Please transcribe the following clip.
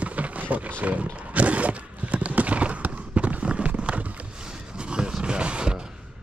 Truck set. That's got